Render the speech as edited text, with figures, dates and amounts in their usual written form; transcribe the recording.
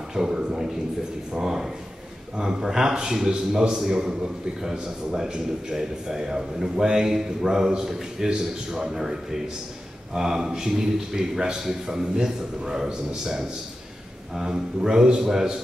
October of 1955. Perhaps she was mostly overlooked because of the legend of Jay DeFeo. In a way, the rose, which is an extraordinary piece, she needed to be rescued from the myth of the rose, in a sense. The rose was